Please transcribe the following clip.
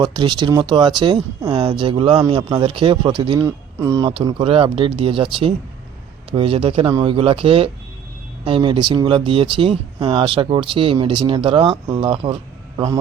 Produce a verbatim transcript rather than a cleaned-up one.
বত্রিশটির মতো আছে, যেগুলো আমি আপনাদেরকে প্রতিদিন নতুন করে আপডেট দিয়ে যাচ্ছি। তো এই যে দেখেন, আমি ওইগুলাকে এই মেডিসিনগুলো দিয়েছি। আশা করছি এই মেডিসিনের দ্বারা আল্লাহর রহমত।